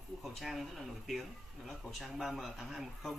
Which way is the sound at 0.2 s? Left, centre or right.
Centre.